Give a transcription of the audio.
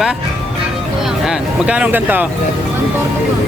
Ba? Yan. Magkano ang ganito?